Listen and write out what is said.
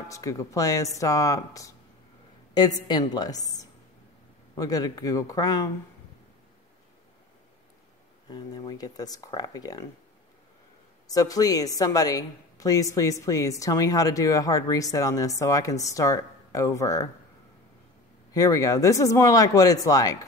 Google Play is stopped. It's endless. We'll go to Google Chrome. And then we get this crap again. So please, somebody, please, please, please tell me how to do a hard reset on this so I can start over. Here we go. This is more like what it's like.